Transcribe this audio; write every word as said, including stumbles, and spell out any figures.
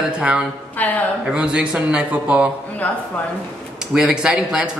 Out of town. I know. Everyone's doing Sunday night football. No, that's fun. We have exciting plans for